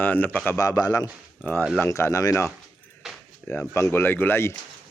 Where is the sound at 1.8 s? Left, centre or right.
Left.